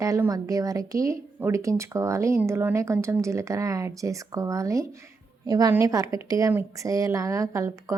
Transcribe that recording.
మగ్గే వరకు ఉడికించుకోవాలి. ఇందులోనే కొంచెం జీలకర్ర యాడ్ చేసుకోవాలి. ఇవన్నీ పర్ఫెక్ట్గా మిక్స్ అయ్యేలాగా కలుపుకొని.